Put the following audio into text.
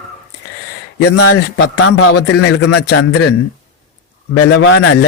എന്നാൽ 10-ാം ഭാവത്തിൽ നിൽക്കുന്ന ചന്ദ്രൻ ബലവാനല്ല.